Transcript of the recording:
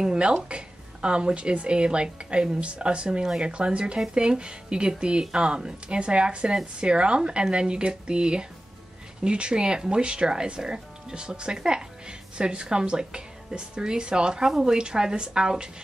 Milk, which is a, like, I'm assuming like a cleanser type thing. You get the antioxidant serum, and then you get the nutrient moisturizer. It just looks like that. So it just comes like this three. So I'll probably try this out.